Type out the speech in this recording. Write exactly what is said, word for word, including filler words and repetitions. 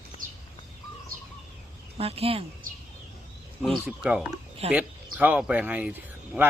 มักแห้ง หมู่สิบเก้า ค่ะ เป็ดเขาเอาไปให้